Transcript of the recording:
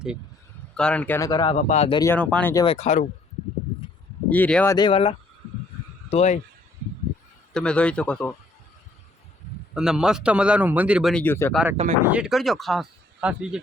કારણ કે નકર આ બાપા દરિયાનું પાણી કહેવાય ખારું, એ રહેવા દે વાલા. તોય તમે જોઈ શકો છો અને મસ્ત મજાનું મંદિર બની ગયું છે. કારક તમે વિઝિટ કરજો, ખાસ ખાસ વિઝિટ.